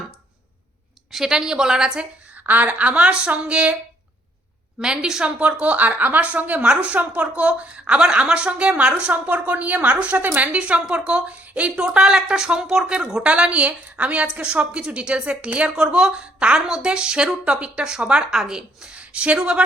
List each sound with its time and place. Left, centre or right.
1.1 s a woman's voice: centre
2.3 s a woman's voice: right
4.8 s a woman's voice: centre
5.4 s a woman's voice: right